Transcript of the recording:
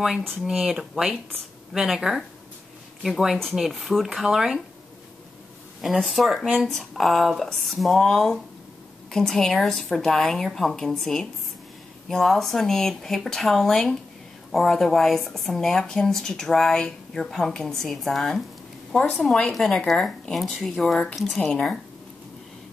Going to need white vinegar. You're going to need food coloring, an assortment of small containers for dyeing your pumpkin seeds. You'll also need paper toweling or otherwise some napkins to dry your pumpkin seeds on. Pour some white vinegar into your container.